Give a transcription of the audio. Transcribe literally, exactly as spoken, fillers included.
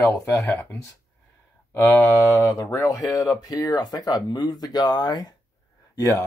If that happens. Uh, the rail head up here, I think I moved the guy. Yeah,